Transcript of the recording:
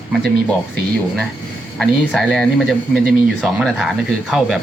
มันจะมีบอกสีอยู่นะ อันนี้สายแลนนี่มันจะมีอยู่ 2 มาตรฐานก็คือเข้าแบบ